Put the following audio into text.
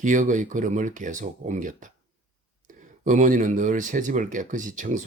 기억의 걸음을 계속 옮겼다. 어머니는 늘 새 집을 깨끗이 청소.